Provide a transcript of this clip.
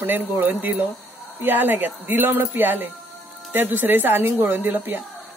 आपणेन घोळोवन दिलो, पियाले, घेत दिलो म्हणून पियाले. त्या दुसरे दिसा आनीक घोळोवन दिलो, पिया.